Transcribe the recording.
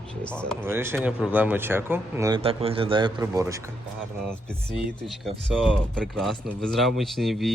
Через центр. Вирішення проблеми чеку. Ну і так виглядає приборочка. Гарна у нас підсвіточка, все прекрасно, безрамочні.